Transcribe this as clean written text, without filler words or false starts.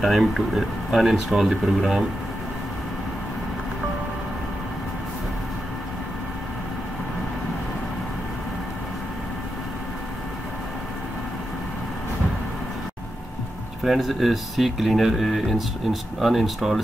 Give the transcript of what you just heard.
Time to uninstall the program. Friends, CCleaner uninstalled.